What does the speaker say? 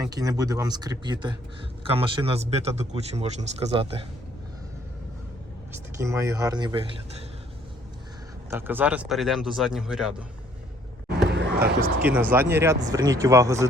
Не буде вам скрипіти. Така машина збита до кучі, можна сказати. Ось такий має гарний вигляд. Так, а зараз перейдемо до заднього ряду. Так, ось такий на задній ряд. Зверніть увагу за